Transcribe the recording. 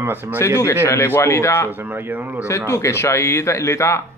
Sei tu che c'hai le qualità, se me la chiedono loro, sei tu che c'hai l'età.